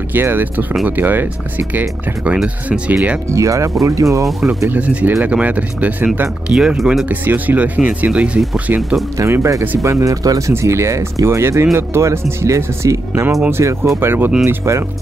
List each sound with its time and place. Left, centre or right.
0.1 s speech: right
3.3 s speech: right
4.6 s speech: right
6.5 s speech: centre
7.1 s speech: right
9.2 s speech: right
9.8 s speech: right
10.5 s speech: right